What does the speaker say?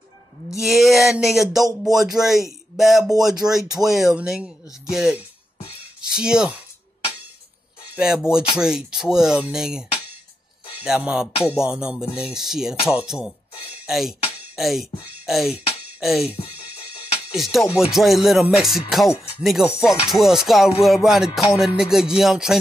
Yeah, nigga, Dope Boy Dre, Bad Boy Dre 12, nigga. Let's get it. Chill. Bad Boy Dre 12, nigga. That my football number, nigga. Shit, I talk to him. Hey, hey, hey, hey. It's Dope Boy Dre, Little Mexico. Nigga, fuck 12. Sky around the corner, nigga. Yeah, I'm training.